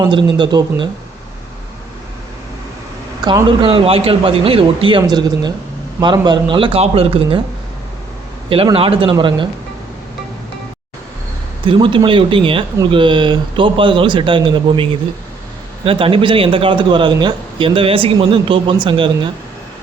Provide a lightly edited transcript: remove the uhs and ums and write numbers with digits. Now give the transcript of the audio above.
வந்துருங்க இந்த தோப்புங்க. Contour canal வாய்க்கால் பார்த்தீங்கன்னா இது ஒட்டியே அமைஞ்சிருக்குதுங்க. மரம் பாருங்க, நல்ல காப்பில் இருக்குதுங்க. எல்லாமே நாட்டு தென்னை மரங்க. திருமூர்த்தி மலையை ஒட்டிங்க உங்களுக்கு தோப்பாக இருந்தாலும் செட் ஆகுங்க இந்த பூமிங்க இது. ஏன்னா தண்ணி பிரச்சனை எந்த காலத்துக்கு வராதுங்க. எந்த வேசைக்கும் வந்து இந்த தோப்பு வந்து சங்காதுங்க.